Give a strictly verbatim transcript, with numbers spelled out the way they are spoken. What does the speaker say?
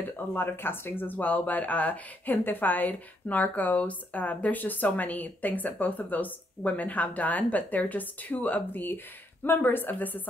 A lot of castings as well, but uh, Gentefied, Narcos, uh, there's just so many things that both of those women have done, but they're just two of the members of the society.